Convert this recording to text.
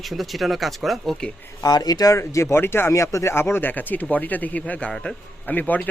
সুন্দর ছিটানো কাজ করা। ওকে, আর এটার যে বডিটা আমি আপনাদের আবারও দেখাচ্ছি, একটু বডিটা দেখি ভাই, গাড়াটার আমি বডিটা।